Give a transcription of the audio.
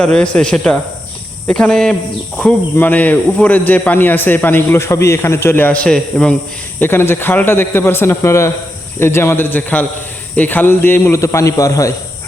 রয়েছে সেটা এখানে খুব মানে উপরের যে পানি আছে এই পানিগুলো সবই এখানে চলে আসে। এবং এখানে যে খালটা দেখতে পাচ্ছেন আপনারা, এই যে আমাদের যে খাল, এই খাল দিয়েই মূলত পানি পার হয়।